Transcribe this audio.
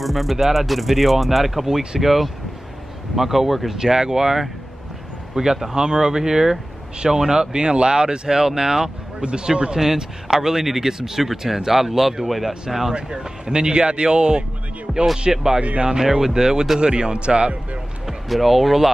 Remember that? I did a video on that a couple weeks ago. My coworker's Jaguar. We got the Hummer over here showing up, being loud as hell now with the Super 10s. I really need to get some Super 10s. I love the way that sounds. And then you got the old shit box down there with the hoodie on top. Good old.